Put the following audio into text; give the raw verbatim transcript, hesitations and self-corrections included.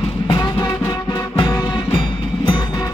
(no speech)